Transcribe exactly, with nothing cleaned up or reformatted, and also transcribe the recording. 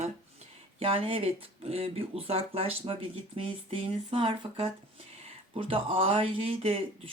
Yani evet, bir uzaklaşma, bir gitme isteğiniz var fakat burada aileyi de